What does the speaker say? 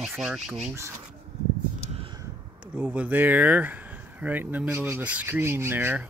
How far it goes. But over there, right in the middle of the screen there,